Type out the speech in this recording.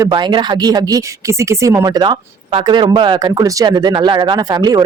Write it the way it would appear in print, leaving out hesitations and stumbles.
பயங்கர ஹகி ஹகி கிசி கிசி மொமெண்ட் தான். பார்க்கவே ரொம்ப கண்குளிர்ச்சியா இருந்தது. நல்ல அழகான ஃபேமிலி. ஒரு